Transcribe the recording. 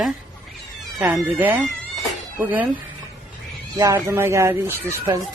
Kendi de bugün yardıma geldi iç dış.